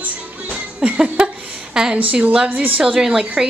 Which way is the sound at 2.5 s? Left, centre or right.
Right.